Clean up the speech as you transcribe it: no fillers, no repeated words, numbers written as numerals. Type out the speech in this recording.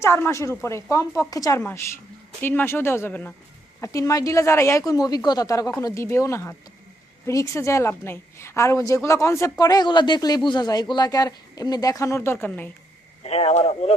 4 মাসের উপরে, কম পক্ষে 4 মাস, 3 মাসেও দেওয়া যাবে না। আর 3 মাস দিলে যারা এই কোন অভিজ্ঞতা তারা কখনো দিবেও না হাত, রিক্সে যায় লাভ নাই। আর যেগুলো কনসেপ্ট করে এগুলো দেখলেই বোঝা যায়, এগুলাকে আর এমনি দেখানোর দরকার নাই। হ্যাঁ, আমার মনে।